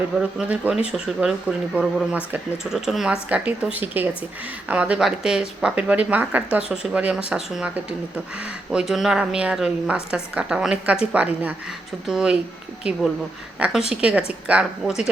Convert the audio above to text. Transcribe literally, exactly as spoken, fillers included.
বাড়িও কোনো দিন করিনি, শ্বশুর বাড়িও করিনি বড়ো বড়ো মাছ কাটিনি, ছোটো ছোটো মাছ কাটি তো শিখে গেছি। আমাদের বাড়িতে বাপের বাড়ি মা কাটতো আর শ্বশুর বাড়ি আমার শাশুড়ি মা কেটে নিত। ওই জন্য আর আমি আর ওই মাছ টাছ কাটা অনেক কাজই পারি না, শুধু ওই কী বলবো, এখন শিখে গেছি। কার।